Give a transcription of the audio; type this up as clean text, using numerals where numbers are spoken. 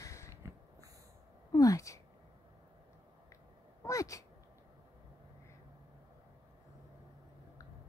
What? What?